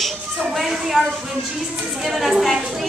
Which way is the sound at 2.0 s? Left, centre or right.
Centre.